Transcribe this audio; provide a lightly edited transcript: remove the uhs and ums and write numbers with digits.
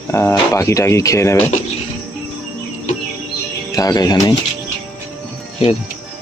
পাখি টাকি খেয়ে নেবে, থাক এখানেই, ঠিক আছে।